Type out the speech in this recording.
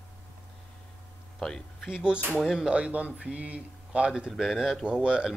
طيب، في جزء مهم أيضا في قاعدة البيانات وهو.